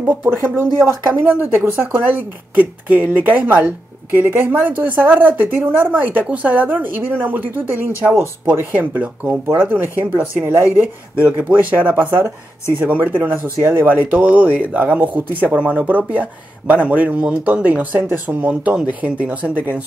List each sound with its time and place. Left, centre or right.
0.0 s speech: right
1.4 s speech: right
11.1 s speech: right